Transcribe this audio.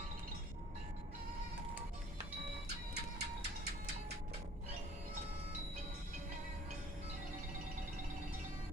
(no speech)